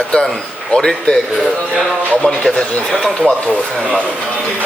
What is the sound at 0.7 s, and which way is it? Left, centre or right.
Speech, centre.